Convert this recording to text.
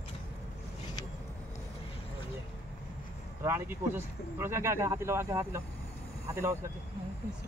और ये रानी की कोशिश थोड़ा सा आगे, आगे हाथ हिलाओ, आगे हाथ हिलाओ, हाथ हिलाओ।